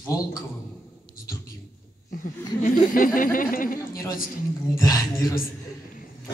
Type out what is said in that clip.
Волковым, с другим. Не родственником. Да, не родственником.